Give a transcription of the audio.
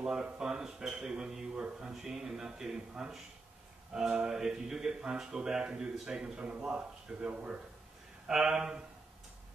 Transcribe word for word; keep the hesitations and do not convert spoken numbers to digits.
A lot of fun, especially when you are punching and not getting punched. Uh, if you do get punched, go back and do the segments on the blocks, because they'll work. Um,